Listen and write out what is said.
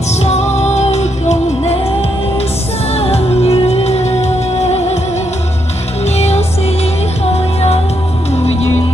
再共你相遇，要是以後有緣。